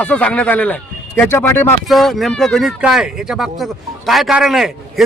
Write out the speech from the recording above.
असं सांगण्यात आलेलं आहे. याच्या पाठीमागचं नेमकं गणित काय, याच्या मागचं काय कारण आहे हे?